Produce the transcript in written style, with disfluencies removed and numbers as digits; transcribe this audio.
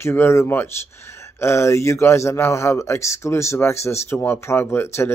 You very much. You guys now have exclusive access to my private Telegram.